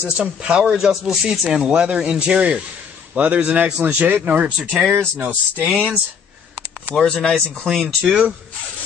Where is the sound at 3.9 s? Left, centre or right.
Right.